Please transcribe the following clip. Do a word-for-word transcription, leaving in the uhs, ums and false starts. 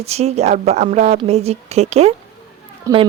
আর আমরা ম্যাজিক থেকে মানে।